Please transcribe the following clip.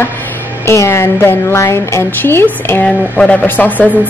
And then lime and cheese and whatever salsas and